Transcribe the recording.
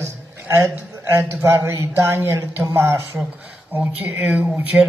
Edward i Daniel Tomaszuk.